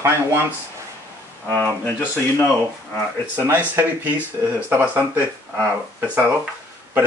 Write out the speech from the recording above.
Client wants. And just so you know, it's a nice heavy piece. Está bastante pesado, but.